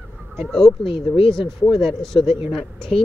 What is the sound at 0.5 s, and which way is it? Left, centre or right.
Speech, centre.